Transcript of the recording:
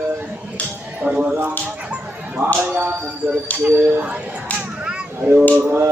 பர்வதம் வாழையானந்தருக்கு அரோகரா.